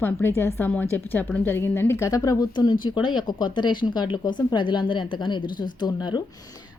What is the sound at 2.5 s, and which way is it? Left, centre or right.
Speech, left.